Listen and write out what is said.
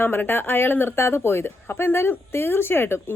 പറഞ്ഞിട്ട് അയാൾ നിർത്താതെ പോയത്. അപ്പൊ എന്തായാലും തീർച്ചയായിട്ടും.